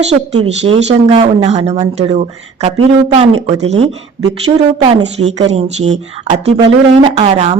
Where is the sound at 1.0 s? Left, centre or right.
Right.